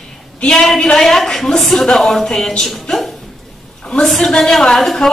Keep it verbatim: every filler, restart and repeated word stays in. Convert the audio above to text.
Diğer bir ayak Mısır'da ortaya çıktı. Mısır'da ne vardı?